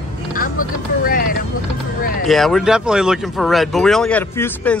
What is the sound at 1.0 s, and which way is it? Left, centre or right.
Vehicle, left.